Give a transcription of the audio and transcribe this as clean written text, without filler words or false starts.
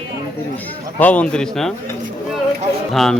সব 29 না? ধান।